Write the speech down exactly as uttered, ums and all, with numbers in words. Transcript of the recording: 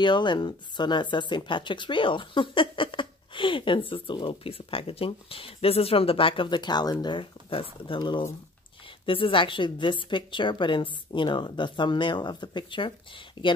And so now it says Saint Patrick's Real. And it's just a little piece of packaging. This is from the back of the calendar. That's the little, this is actually this picture, but in, you know, the thumbnail of the picture. Again,